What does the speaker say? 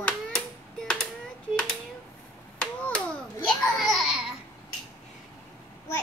1, 2, 3, 4. Yeah! What?